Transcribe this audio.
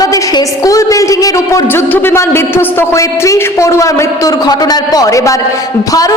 বাংলাদেশে school building এর উপর যুদ্ধবিমান বিধ্বস্ত হয়ে 30 পড়ুয়ার মৃত্যুর ঘটনার পর এবার ভারত।